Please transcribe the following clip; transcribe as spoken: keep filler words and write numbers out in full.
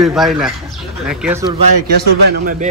ભાઈ ને કેશુરભાઈ કેશુરભાઈ ને અમે બે.